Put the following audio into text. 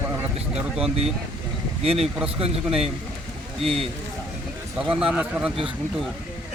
ప్రతిష్ఠ జరుగుతోంది. దీన్ని పురస్కరించుకుని ఈ భగవన్నామస్మరణ చేసుకుంటూ.